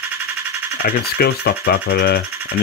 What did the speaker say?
I can skill stop that, but I